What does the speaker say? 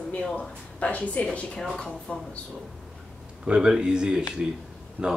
Male, but she said that she cannot confirm also. Very, very easy actually. Now.